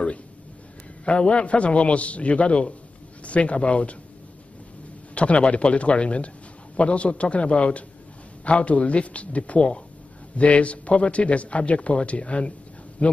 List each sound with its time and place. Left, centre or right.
1.0 s a man's voice: left
5.1 s a man's voice: left